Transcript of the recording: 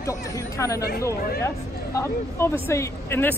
Doctor Who canon and lore, I guess. Obviously, in this